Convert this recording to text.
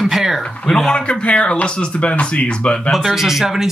Compare. We don't want to compare Alyssa's to Ben C's, but there's a 7-inch.